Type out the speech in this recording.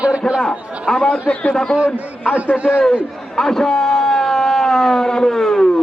খেলা আবার দেখতে থাকুন, আসতেছে আশার আলো।